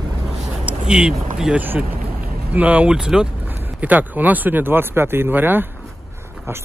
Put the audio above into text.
И я чуть-чуть на улице лед. Итак, у нас сегодня 25 января. А что?